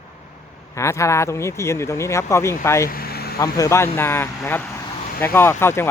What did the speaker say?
หาธาราตรงนี้ที่ยืนอยู่ตรงนี้นะครับ ก็วิ่งไป อำเภอบ้านนานะครับ แล้วก็เข้าจังหวัด